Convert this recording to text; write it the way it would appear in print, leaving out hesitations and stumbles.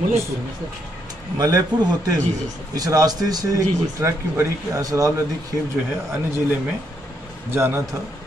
मलयपुर होते हुए इस रास्ते से एक ट्रक की बड़ी शराब लदी खेप जो है अन्य जिले में जाना था।